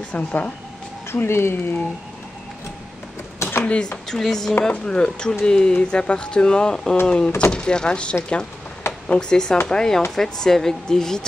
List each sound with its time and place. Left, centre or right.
0.1 s speech: left
1.1 s speech: left
3.6 s speech: centre
8.8 s a sound: left
9.3 s speech: centre